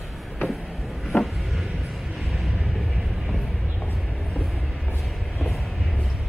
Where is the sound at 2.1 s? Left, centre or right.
Centre.